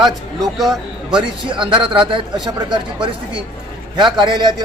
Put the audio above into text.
आज लोक बरीचशी अंधारात राहत आहेत. अशा प्रकारची परिस्थिती ह्या कार्यालयातील.